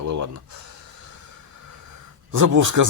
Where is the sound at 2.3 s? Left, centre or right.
Right.